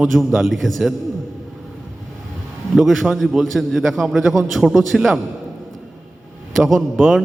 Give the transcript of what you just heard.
মজুমদার লিখেছেন। লোকেশ্বরজি বলছেন যে দেখো, আমরা যখন ছোট ছিলাম তখন বার্ন